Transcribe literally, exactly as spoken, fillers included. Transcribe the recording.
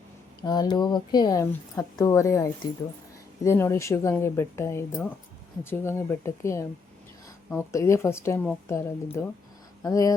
ಅಲ್ಲಿ ಹೋಗೋಕ್ಕೆ ಹತ್ತೂವರೆ ಆಯ್ತು. ಇದು ಇದೇ ನೋಡಿ ಶಿವಗಂಗೆ ಬೆಟ್ಟ. ಇದು ಶಿವಗಂಗೆ ಬೆಟ್ಟಕ್ಕೆ ಹೋಗ್ತಾ, ಇದೇ ಫಸ್ಟ್ ಟೈಮ್ ಹೋಗ್ತಾ ಇರೋದು ಇದು. ಅಂದರೆ.